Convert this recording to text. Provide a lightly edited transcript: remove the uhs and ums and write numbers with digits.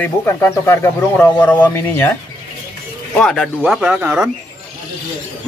Ribu kan untuk harga burung rawa-rawa mininya. Oh, ada dua Pak Kang Aron.